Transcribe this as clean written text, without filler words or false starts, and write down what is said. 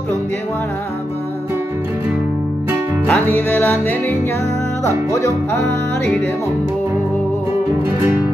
Otro ndie g̃uarãma. Anive la ne niñada ojo'ári remombo.